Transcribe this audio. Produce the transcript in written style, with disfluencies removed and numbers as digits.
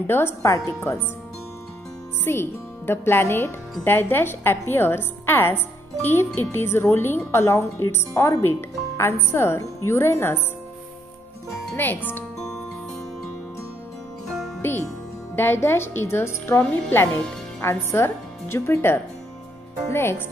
Dust particles. C. The planet dash dash appears as if it is rolling along its orbit. Answer, Uranus. Next. D. Dash dash is a stormy planet. Answer, Jupiter. Next.